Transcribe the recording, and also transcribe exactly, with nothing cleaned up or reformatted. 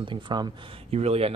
Something from, you really got